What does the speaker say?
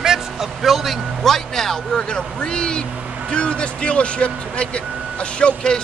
Midst of building right now. We are going to redo this dealership to make it a showcase.